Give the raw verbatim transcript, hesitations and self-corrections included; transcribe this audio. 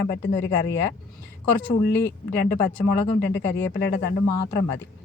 പറ്റുന്ന ഒരു കറിയാണ്. കുറച്ച് ഉള്ളി, രണ്ട് പച്ചമുളകും രണ്ട് കരിവേപ്പിലയുടെ തണ്ടും മാത്രം മതി.